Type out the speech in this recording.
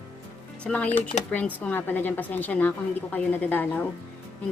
Sa mga YouTube friends ko nga pala dyan, pasensya na kung hindi ko kayo nadadalaw.